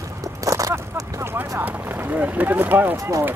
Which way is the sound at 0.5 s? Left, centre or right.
Right.